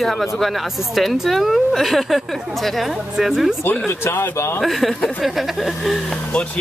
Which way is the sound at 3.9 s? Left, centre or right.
Left.